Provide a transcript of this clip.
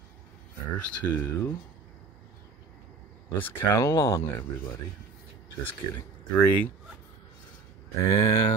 There's two. Let's count along, everybody. Just kidding. Three. And